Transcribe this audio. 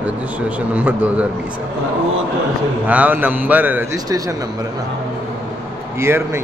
Registration number 2020 है। वो तो ऐसे ही है। हाँ, वो नंबर है, रजिस्ट्रेशन नंबर है ना, ईयर नहीं।